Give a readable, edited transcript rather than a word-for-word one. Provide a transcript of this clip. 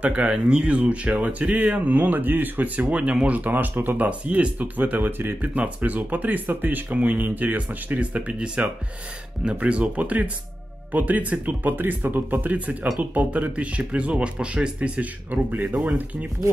Такая невезучая лотерея, но надеюсь, хоть сегодня, может, она что-то даст. Есть тут в этой лотерее 15 призов по 300 тысяч, кому и не интересно, 450 призов по 30, по 30, тут по 300, тут по 30, а тут 1500 призов аж по 6 тысяч рублей. Довольно-таки неплохо.